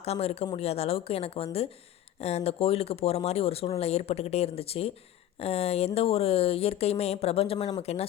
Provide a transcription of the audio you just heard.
பார்க்காம இருக்க முடியாத அளவுக்கு எனக்கு வந்து அந்த கோயிலுக்கு போகிற மாதிரி ஒரு சூழ்நிலை ஏற்பட்டுக்கிட்டே இருந்துச்சு. எந்த ஒரு இயற்கையுமே பிரபஞ்சமே நமக்கு என்ன.